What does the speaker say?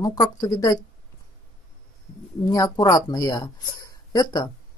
Ну, как-то, видать, неаккуратно я это.